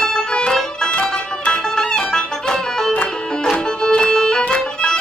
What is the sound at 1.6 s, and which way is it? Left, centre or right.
Music, centre.